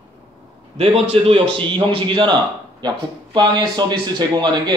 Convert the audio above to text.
네 번째도 역시 이 형식이잖아. 야, 국방의 서비스 제공하는 게.